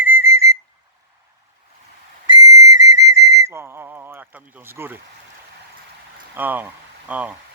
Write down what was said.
O, o, o, jak tam idą z góry. O, o.